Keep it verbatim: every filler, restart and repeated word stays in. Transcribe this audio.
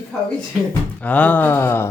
ખાવી છે. હા.